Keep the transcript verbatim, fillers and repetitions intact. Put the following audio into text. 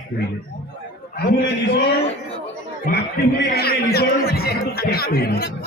কৰিলে। আহোমে নিজৰ মাতৃভূমিৰ কাৰণে নিজৰ ভাষাটোক ত্যাগ কৰিলে।